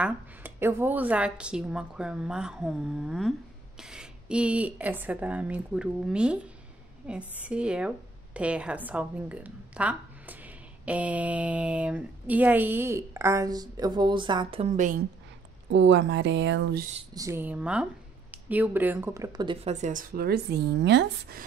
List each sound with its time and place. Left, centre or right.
0.0 s a woman's voice: centre; by 15.0 s right
15.7 s speech: right
17.1 s a woman's voice: centre; by 21.5 s right